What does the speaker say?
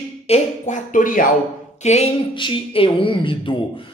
equatorial, quente e úmido.